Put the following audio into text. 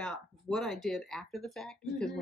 About what I did after the fact, because